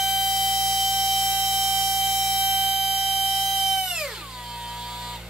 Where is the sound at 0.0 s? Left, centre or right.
Centre.